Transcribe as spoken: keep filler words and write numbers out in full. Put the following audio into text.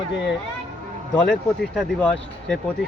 যে দলের প্রতিষ্ঠা দিবস, সেই প্রতিষ্ঠা।